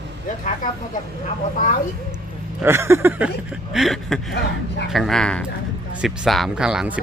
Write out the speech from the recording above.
เดี๋ยวขากลับมาจากหาหมอตาอีก ข้างหน้า 13 ข้างหลัง